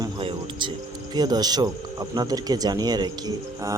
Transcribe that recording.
হয়ে উঠছে। প্রিয় দর্শক, আপনাদেরকে জানিয়ে রাখি,